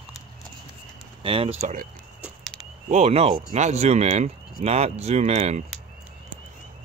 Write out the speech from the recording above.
And to start it. Whoa, no, not zoom in. Not zoom in.